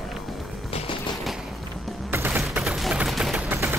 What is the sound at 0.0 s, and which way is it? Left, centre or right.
Music, centre.